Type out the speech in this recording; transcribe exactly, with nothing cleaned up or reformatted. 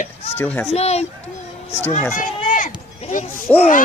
Still has it. Still has it. Oh!